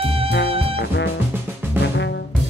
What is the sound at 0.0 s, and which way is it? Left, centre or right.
Music, right.